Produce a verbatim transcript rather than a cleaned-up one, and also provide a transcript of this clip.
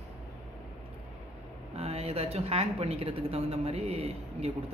ஏதாச்சும் ஹேங் பண்ணிக்கிறதுக்கு தகுந்த மாதிரி இங்கே கொடுத்து.